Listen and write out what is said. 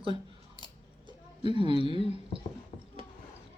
คน อือหือ